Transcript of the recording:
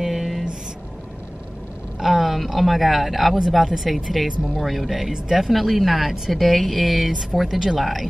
Is oh my god, I was about to say today's Memorial Day. It's definitely not. Today is 4th of July.